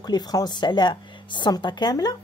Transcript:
Les fronces على الصمته كاملة.